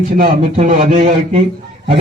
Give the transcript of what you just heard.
మిత్రులు అజయ్ గారికి.